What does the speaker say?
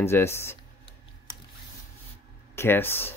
Kansas, Kiss.